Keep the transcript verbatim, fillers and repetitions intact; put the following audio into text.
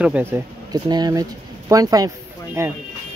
रुपये से। कितने M H? Point five M.